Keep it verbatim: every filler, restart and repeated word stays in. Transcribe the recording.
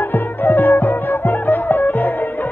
(no speech)